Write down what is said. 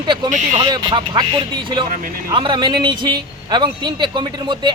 তিনটে কমিটি ভাবে ভাগ করে দিয়েছিল, আমরা মেনে নিয়েছি। এবং তিনটে কমিটির মধ্যে।